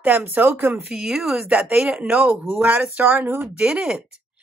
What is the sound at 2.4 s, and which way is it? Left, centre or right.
Speech, right.